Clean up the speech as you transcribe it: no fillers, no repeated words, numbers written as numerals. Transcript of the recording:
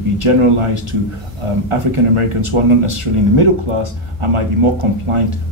Be generalized to African Americans who are not necessarily in the middle class and might be more compliant.